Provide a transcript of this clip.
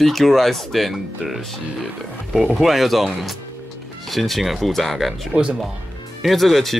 Figure-rise Standard 系列的，我忽然有种心情很复杂的感觉。为什么？因为这个其